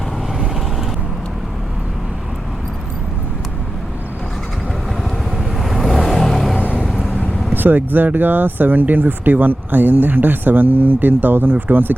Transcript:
so ఎగ్జాక్ట్గా 1751 అయ్యింది, అంటే 17,051,